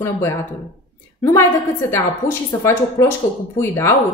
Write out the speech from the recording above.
Băiatul. Numai decât să te apuci și să faci o cloșcă cu pui de aur.